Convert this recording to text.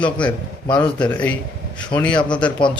লগ্নের মানুষদের এই শনি আপনাদের পঞ্চম।